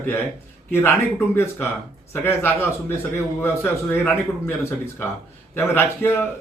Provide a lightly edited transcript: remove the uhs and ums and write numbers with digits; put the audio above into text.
आहे की राणे कुटुंबीयच का? सगळ्या जागा असून दे, सगळे व्यवसाय असू दे, हे राणे कुटुंबियांसाठीच का? त्यामुळे राजकीय.